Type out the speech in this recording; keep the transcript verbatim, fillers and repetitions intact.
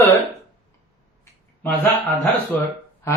तर माझा आधार स्वर हा.